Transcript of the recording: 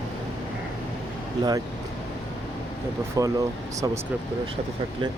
Like, তারপর follow, subscribe করে সাথে থাকলে।